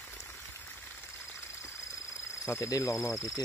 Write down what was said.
Xav tias dej los no ces tej.